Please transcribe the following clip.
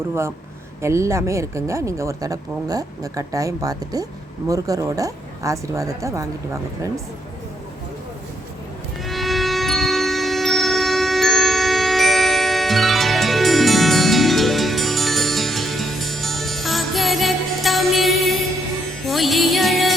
உருவம் எல்லாமே இருக்குங்க. நீங்கள் ஒரு தடவை போங்க, இங்கே கட்டாயம் பார்த்துட்டு முருகரோட ஆசீர்வாதத்தை வாங்கிட்டு வாங்க ஃப்ரெண்ட்ஸ். அகரத்தமிழ் ஒலியழ.